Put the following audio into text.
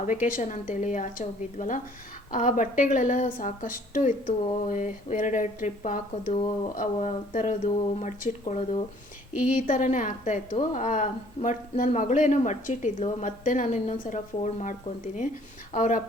Vacation ಅಂತೇಳಿ ಆಚೆ ಹೋಗಿದ್ವಲ್ಲ, ಆ ಬಟ್ಟೆಗಳೆಲ್ಲ ಸಾಕಷ್ಟು ಇತ್ತು. ಎರಡೆರಡು ಟ್ರಿಪ್ ಹಾಕೋದು, ಅವು ತರೋದು, ಮಡ್ಚಿಟ್ಕೊಳ್ಳೋದು, ಈ ಥರನೇ ಆಗ್ತಾಯಿತ್ತು. ನನ್ನ ಮಗಳೇನೋ ಮಡ್ಚಿಟ್ಟಿದ್ಲು, ಮತ್ತೆ ನಾನು ಇನ್ನೊಂದು ಸಲ ಫೋಲ್ಡ್ ಮಾಡ್ಕೊತೀನಿ. ಅವರ.